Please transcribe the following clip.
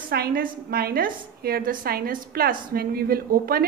Sign is minus, here the sign is plus. When we will open